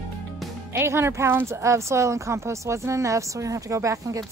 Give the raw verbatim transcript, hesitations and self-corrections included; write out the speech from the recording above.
eight hundred pounds of soil and compost wasn't enough, so we're gonna have to go back and get